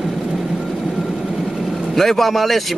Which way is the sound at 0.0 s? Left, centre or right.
Centre.